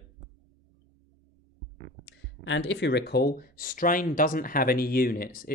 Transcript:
And if you recall, strain doesn't have any units.